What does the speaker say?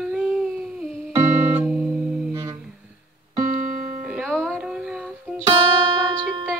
Me. I know I don't have control of what you think.